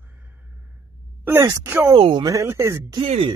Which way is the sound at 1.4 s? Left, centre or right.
Right.